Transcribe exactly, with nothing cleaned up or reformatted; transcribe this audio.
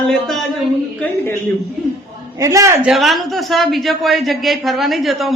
લેતા આજે હું કઈ હેલ્યું. એટલે જવાનું તો સર, બીજો કોઈ જગ્યાએ ફરવા નહીં જતો.